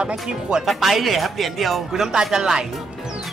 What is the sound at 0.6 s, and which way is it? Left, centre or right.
Speech, centre.